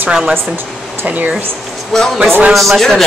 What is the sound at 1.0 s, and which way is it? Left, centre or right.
Speech, right.